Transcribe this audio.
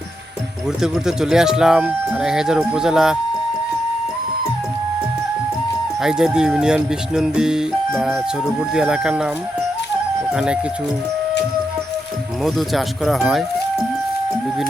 ঘুরতে ঘুরতে চলে আসলাম 2500 উপজেলা হাইজাদি ইউনিয়ন বিশনন্দী বা ছোটবর্দী এলাকার নাম। ওখানে কিছু মধু চাষ করা হয় বিভিন্ন।